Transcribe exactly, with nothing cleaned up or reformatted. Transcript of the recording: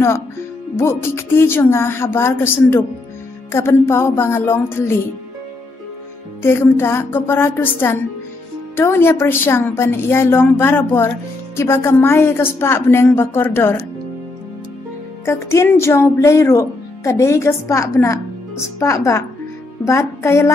No bu kikti jonga habar ka senduk ka penpau bangalong thli. Te kumta ko para Kristan to nia persyang ban yai long barabor ki ba kamai ka spa bneng ba kordor. Ka ktin jong bleiro ka dei ka spa bna spa ba bat kayala.